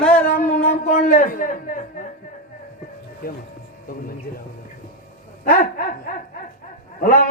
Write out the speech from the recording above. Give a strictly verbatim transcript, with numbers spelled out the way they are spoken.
રામનું નામ કોણ લે? હે? ભલા.